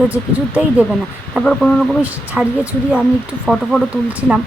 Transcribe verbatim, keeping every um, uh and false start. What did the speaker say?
যে কিছুতেই দেবে না। তারপর কোনো রকমে ছাড়িয়ে ছুড়িয়ে আমি একটু ফটো ফটো তুলছিলাম।